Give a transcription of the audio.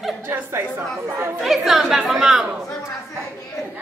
Just say something about Say something about my mama.